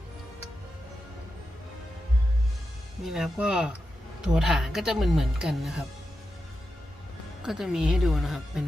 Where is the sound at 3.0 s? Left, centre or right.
Centre.